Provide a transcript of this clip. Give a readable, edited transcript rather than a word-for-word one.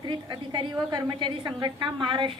अधिकारी व कर्मचारी संघटना महाराष्ट्र.